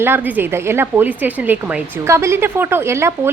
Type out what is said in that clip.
Enlarge ചെയ്ത് എല്ലാ police സ്റ്റേഷനിലേക്കും അയച്ചു. കപിലിന്റെ ഫോട്ടോ എല്ലാ പോലീസ്